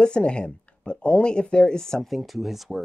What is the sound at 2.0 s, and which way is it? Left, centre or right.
Speech, centre.